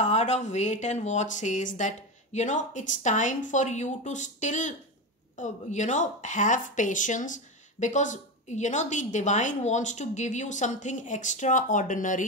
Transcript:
Card of wait and watch says that, you know, it's time for you to still, you know, have patience, because, you know, the divine wants to give you something extraordinary.